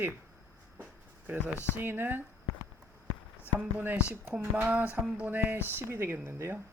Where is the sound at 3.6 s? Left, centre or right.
Right.